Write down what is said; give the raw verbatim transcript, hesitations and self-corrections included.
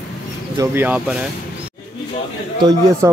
जो भी यहाँ पर है। तो ये सब।